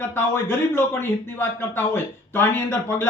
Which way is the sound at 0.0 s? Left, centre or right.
Left.